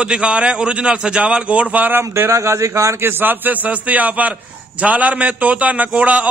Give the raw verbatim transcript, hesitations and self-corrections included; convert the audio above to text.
दिखा रहे हैं original Sajawal goat farm Dera Ghazi Khan की सबसे सस्ती ऑफर, झालर में तोता नकोड़ा।